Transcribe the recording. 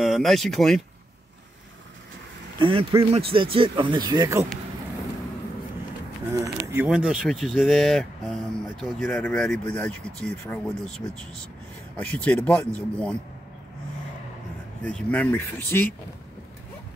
Nice and clean. And pretty much that's it on this vehicle. Your window switches are there. I told you that already, but as you can see, the front window switches. I should say the buttons are worn. There's your memory for seat.